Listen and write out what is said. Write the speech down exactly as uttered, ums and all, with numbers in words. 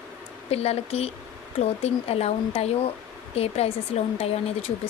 పిల్లలకి క్లోతింగ్ ఎలా ఉంటాయో, ఏ ప్రైసెస్లో ఉంటాయో అనేది చూపిస్తాను.